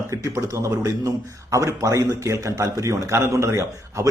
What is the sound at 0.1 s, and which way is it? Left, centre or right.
A man's voice, right.